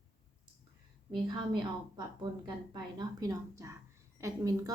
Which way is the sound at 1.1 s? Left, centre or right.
Centre.